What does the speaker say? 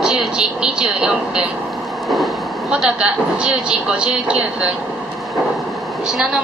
10時24分、穂高10時59分、信濃。